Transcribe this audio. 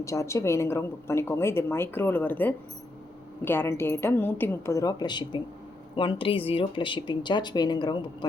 Charge. வேணுங்கிறவங்க book பண்ணிக்கோங்க. இது மைக்ரோவில் வருது. Guarantee item. 130 ரூபா plus shipping. 130 plus shipping charge. வேணுங்கிறவங்க புக்.